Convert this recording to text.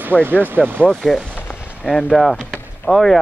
Way just to book it. And oh yeah.